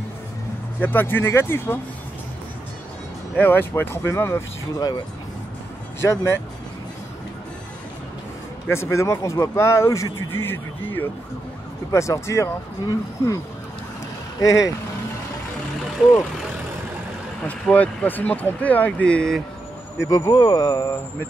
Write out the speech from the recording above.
Il n'y a pas que du négatif, hein. Eh ouais, je pourrais tromper ma meuf si je voudrais, ouais. J'admets. Là, ça fait 2 mois qu'on se voit pas. Oh, j'étudie, je peux pas sortir. Hein. Eh, oh. Je pourrais être facilement trompé, hein, avec des bobos, mais.